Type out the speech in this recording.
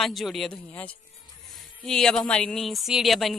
5 जोड़ियाँ धोई आज। ये अब हमारी नई सीढ़ियाँ बन।